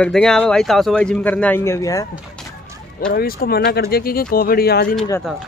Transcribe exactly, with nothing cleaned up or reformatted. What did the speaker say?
रख देंगे यहाँ पे भाई, तासो भाई जिम करने आएंगे अभी हैं। और अभी इसको मना कर दिया क्योंकि कोविड याद ही नहीं रहता।